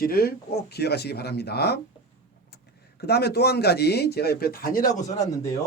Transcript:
꼭 기억하시기 바랍니다. 그 다음에 또 한 가지 제가 옆에 단이라고 써놨는데요.